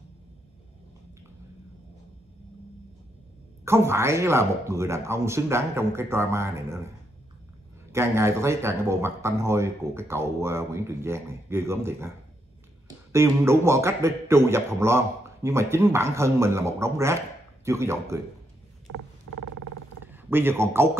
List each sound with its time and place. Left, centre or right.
3.6 s speech: centre
7.9 s speech: centre
13.1 s speech: centre
18.9 s creak: right
20.1 s a man's voice: centre